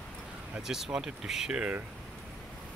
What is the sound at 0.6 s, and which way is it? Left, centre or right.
Speech, centre.